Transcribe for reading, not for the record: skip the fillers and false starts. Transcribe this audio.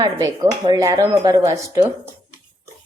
ಮಾಡಬೇಕು, ಒಳ್ಳೆ ಅರೋಮ ಬರುವಷ್ಟು.